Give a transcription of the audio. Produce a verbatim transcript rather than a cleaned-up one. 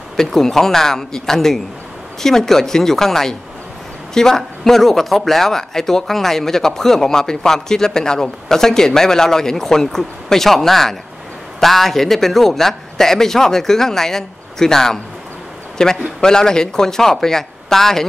เป็นกลุ่มของนามอีกอันหนึ่งที่มันเกิดขึ้นอยู่ข้างใน ที่ว่าเมื่อรูปกระทบแล้วอ่ะไอ้ตัวข้างในมันจะกระเพื่อมออกมาเป็นความคิดและเป็นอารมณ์เราสังเกตไหมเวลาเราเห็นคนไม่ชอบหน้าเนี่ย ตาเห็นได้เป็นรูปนะแต่ไอ้ไม่ชอบเนี่ยคือข้างในนั้นคือนาม ใช่ไหมเวลาเราเห็นคนชอบเป็นไงตาเห็น